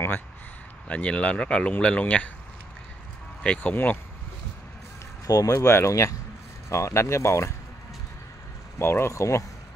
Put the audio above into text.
Thôi là nhìn lên rất là lung linh luôn nha, cây khủng luôn, phôi mới về luôn nha. Đó, đánh cái bầu này, bầu rất là khủng luôn.